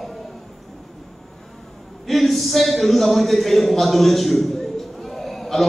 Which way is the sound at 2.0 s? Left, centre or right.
Centre.